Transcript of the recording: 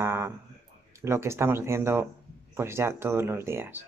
lo que estamos haciendo pues ya todos los días.